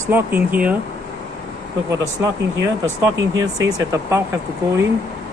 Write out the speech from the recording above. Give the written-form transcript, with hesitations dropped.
Slot in here. Look for the slot in here. The slot in here says that the bulb have to go in.